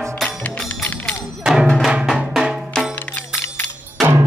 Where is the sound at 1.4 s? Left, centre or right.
Centre.